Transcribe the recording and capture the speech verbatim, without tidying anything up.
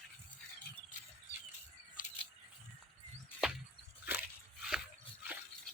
(no speech)